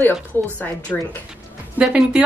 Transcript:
A poolside drink. Definitivamente.